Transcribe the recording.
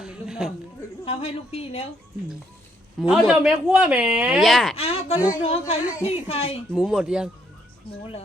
ลูกน้องทำให้ลูกพี่แล้ว หมูหมด เอาเจ้าแม่ขั้วแหม่ ย่า อ้าวก็ลูกน้องใครลูกพี่ใคร หมูหมดยัง หมูเหรอ